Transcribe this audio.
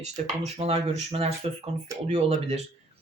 İşte konuşmalar, görüşmeler söz konusu oluyor olabilir.